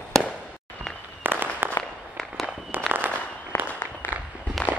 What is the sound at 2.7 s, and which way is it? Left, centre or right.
Fireworks, right.